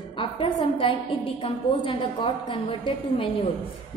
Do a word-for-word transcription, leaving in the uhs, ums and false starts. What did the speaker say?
After some time it decomposed and got converted to manure.